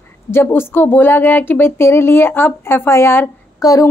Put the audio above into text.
जब उसको बोला गया कि भाई तेरे लिए अब एफआईआर करूँगा।